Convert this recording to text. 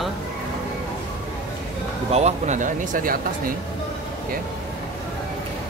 Di bawah pun ada. Ini saya di atas nih. Okey.